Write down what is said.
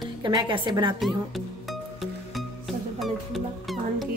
कि मैं कैसे बनाती हूँ। सबसे पहले चूल्हा ऑन किया।